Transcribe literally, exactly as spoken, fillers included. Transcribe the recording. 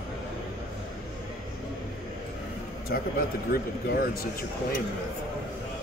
Talk about the group of guards that you're playing with.